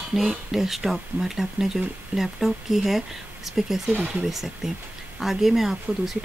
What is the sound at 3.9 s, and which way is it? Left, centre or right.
Speech, right.